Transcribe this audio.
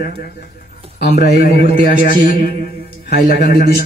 আমরা এই মুহূর্তে আসছি হাইলাকান্দি।